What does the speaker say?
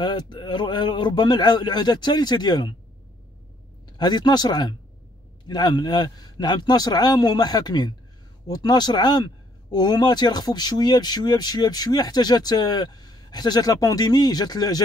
ربما العهده الثالثة ديالهم هذه 12 عام. نعم 12 عام وهما حاكمين، و12 عام وهما تيرخفوا بشوية بشوية بشوية بشوية حتى جات la pandémie، جات.